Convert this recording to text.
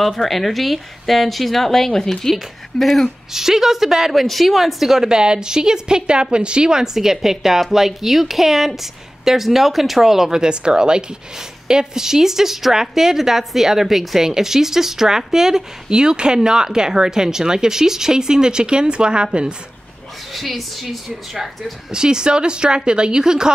Of her energy, then she's not laying with me. Boo. She goes to bed when she wants to go to bed. She gets picked up when she wants to get picked up. Like, you can't, there's no control over this girl. Like, if she's distracted, that's the other big thing. If she's distracted, you cannot get her attention. Like, if she's chasing the chickens, what happens? She's too distracted. She's so distracted. Like, you can call